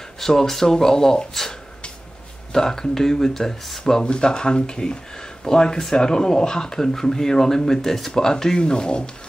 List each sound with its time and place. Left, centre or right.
0.2 s speech: centre
2.5 s speech: centre